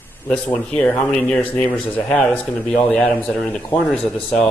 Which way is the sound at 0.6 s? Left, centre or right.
Centre.